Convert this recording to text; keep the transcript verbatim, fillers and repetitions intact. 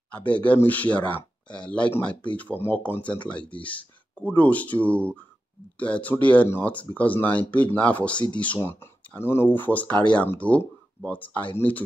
Abeg, let me share am. Uh, like my page for more content like this. Kudos to uh, Tunde Ednut, because na im page now for see this one. I don't know who first carry am though, but I need to.